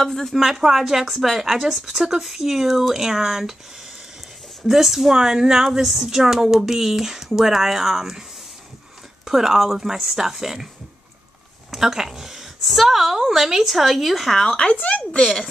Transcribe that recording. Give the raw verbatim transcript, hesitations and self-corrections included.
Of the, my projects, but I just took a few, and this one, now this journal will be what I um put all of my stuff in. Okay, so let me tell you how I did this.